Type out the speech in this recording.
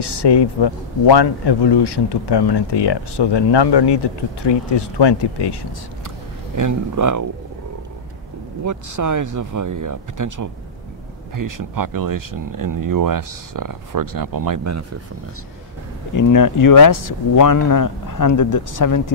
Save one evolution to permanent AF. So the number needed to treat is 20 patients. And what size of a potential patient population in the U.S., for example, might benefit from this? In U.S., 170.